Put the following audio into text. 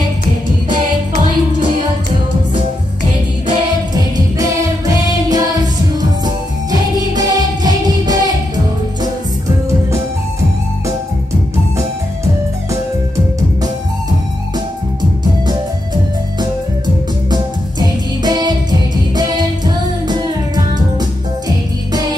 Teddy bear, point to your toes. Teddy bear, teddy bear, wear your shoes. Teddy bear, teddy bear, go to school. Teddy bear, teddy bear, turn around. Teddy bear.